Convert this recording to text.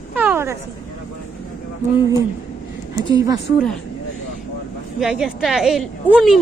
Ahora sí. Muy bien. Aquí hay basura. Y allá está el.